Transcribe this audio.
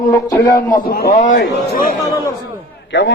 লোক ছিলেন মাসুদ ভাই? কেমন?